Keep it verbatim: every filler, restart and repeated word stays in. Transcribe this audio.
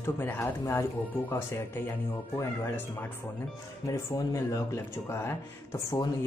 तो मेरे हाथ में आज ओप्पो का सेट है, यानी Oppo Android smartphone है। मेरे फ़ोन में लॉक लग चुका है, तो फ़ोन।